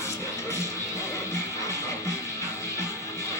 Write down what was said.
(no speech)